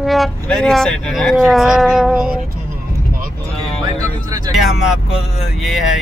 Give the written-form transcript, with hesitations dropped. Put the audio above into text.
Very excited हैं। हम आपको ये है।